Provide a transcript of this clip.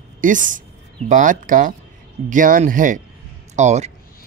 इस बात का ज्ञान है और।